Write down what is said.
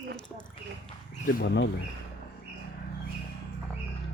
ते बनवलं आहे.